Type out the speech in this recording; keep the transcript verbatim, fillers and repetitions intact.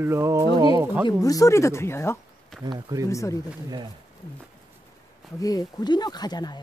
여기, 여기 물소리도 들려요. 예, 그래. 물소리도 들려요. 예. 여기 고즈넉 하잖아요.